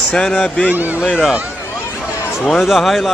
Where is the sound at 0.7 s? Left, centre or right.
Right.